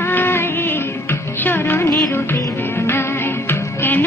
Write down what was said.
স্মরণের বেদনায়। কেন?